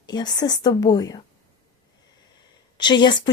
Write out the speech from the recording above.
Я все з тобою. Чи я